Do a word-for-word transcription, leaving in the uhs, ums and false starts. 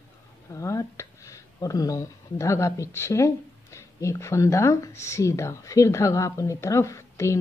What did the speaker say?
आठ और नौ, धागा पीछे, एक फंदा सीधा, फिर धागा अपनी तरफ, तीन।